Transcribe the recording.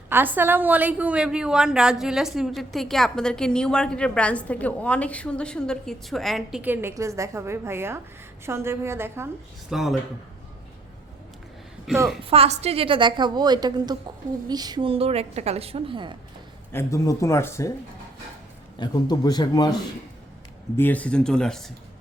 আসসালামু আলাইকুম এভরিওয়ান, রাজ jewellers limited থেকে আপনাদেরকে নিউ মার্কেটের ব্রাঞ্চ থেকে অনেক সুন্দর সুন্দর কিছু অ্যান্টিকের নেকলেস দেখাবে ভাইয়া, সঞ্জয় ভাইয়া দেখান। আসসালামু আলাইকুম। তো ফার্স্টে যেটা দেখাবো এটা কিন্তু খুবই সুন্দর একটা কালেকশন। হ্যাঁ, একদম নতুন আসছে। এখন তো বৈশাখ মাস, বিয়ের সিজন চলে আসছে।